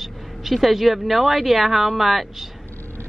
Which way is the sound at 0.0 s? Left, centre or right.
Centre.